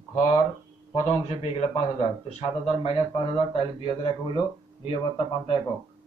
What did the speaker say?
ঘর প্রথম অংশে পেয়ে গেলে 5000, তো 7000 মাইনাস 5000, তাহলে 2000 একক হলো নিরাপত্তা প্রান্ত একক।